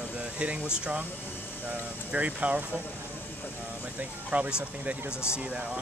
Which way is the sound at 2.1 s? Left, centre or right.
Right.